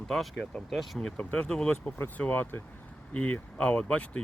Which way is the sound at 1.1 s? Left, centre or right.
Centre.